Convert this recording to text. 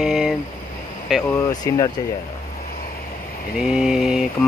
PO Sinar Jaya. Ini.